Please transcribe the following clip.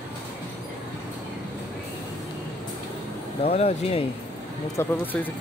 Dá uma olhadinha aí. Vou mostrar pra vocês aqui.